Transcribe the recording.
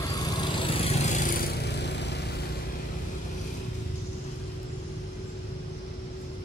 (no speech)